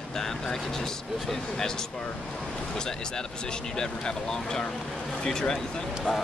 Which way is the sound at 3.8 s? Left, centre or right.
Centre.